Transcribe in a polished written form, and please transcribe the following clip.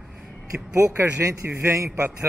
Que pouca gente vem para trás.